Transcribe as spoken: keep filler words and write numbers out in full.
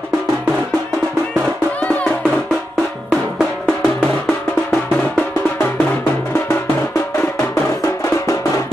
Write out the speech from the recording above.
(no speech)